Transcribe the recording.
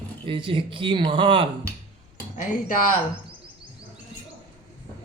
এই যে কি মাল! এই ডাল।